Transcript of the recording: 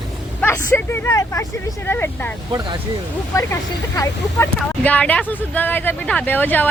500 ते नाही, 500 बिशे नाही भेटणार. उपट खाशी. उपट खाशील तर खाई, उपट खावा. गाड्या असं सुद्धा काय मी ढाब्यावर जेवायला.